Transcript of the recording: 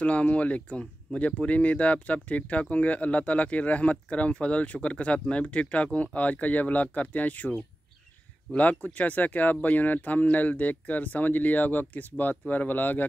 अस्सलामुअलैकुम। मुझे पूरी उम्मीद है आप सब ठीक ठाक होंगे। अल्लाह ताला की रहमत, करम, फजल, शुक्र के साथ मैं भी ठीक ठाक हूँ। आज का यह व्लॉग करते हैं शुरू। व्लॉग कुछ ऐसा कि आप भाइयों ने थंबनेल देखकर समझ लिया होगा किस बात पर व्लॉग है।